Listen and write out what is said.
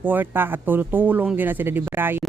Suporta at tutulong yun na si Daddy Brian.